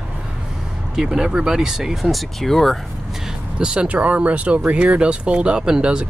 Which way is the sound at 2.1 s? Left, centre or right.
Centre.